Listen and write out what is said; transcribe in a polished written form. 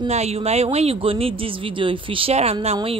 Now you might, when you go need this video, if you share am now, when you.